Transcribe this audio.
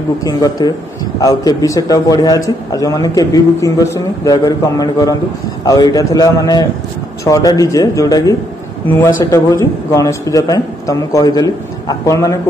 Booking କରିଥିବେ। ଆଉ କେବି setup ବଢ଼ିଆ ଅଛି। ଆଉ ଯେଉଁମାନେ କେବି ବୁକିଂ କରିଛନ୍ତି, ଦୟାକରି କମେଣ୍ଟ କରନ୍ତୁ। ଆଉ ଏଇଟା ଥିଲା ମାନେ 6ଟା ଡିଜେ, ଯେଉଁଟାକି ନୂଆ ସେଟଅପ୍ ହେଉଛି ଗଣେଶ ପୂଜା ପାଇଁ। ତ ମୁଁ କହିଦେଲି ଆପଣମାନେ।